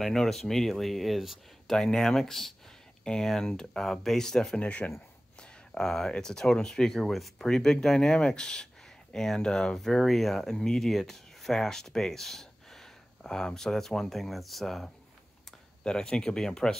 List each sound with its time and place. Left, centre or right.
0.0 s speech: centre
1.7 s speech: centre
4.6 s speech: left
5.4 s speech: centre
9.8 s speech: centre
15.8 s speech: centre